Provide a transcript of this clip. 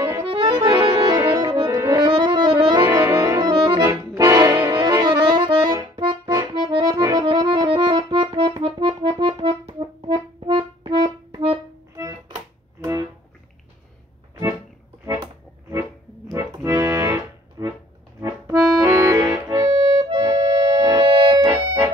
(no speech)